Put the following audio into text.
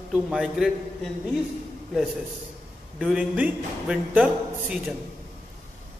To migrate in these places during the winter season.